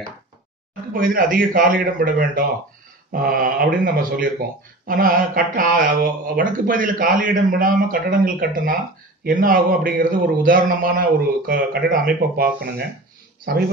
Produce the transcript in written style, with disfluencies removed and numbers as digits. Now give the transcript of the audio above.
வடக்கு பகுதியில் அதிக காலியிடம் விட வேண்டும் அப்படின்னு நம்ம சொல்லியிருக்கோம். ஆனால் வடக்கு பகுதியில் காலியிடம் விடாமல் கட்டடங்கள் கட்டினா என்ன ஆகும் அப்படிங்கிறது ஒரு உதாரணமான ஒரு கட்டட அமைப்பை பார்க்கணுங்க. சமீப.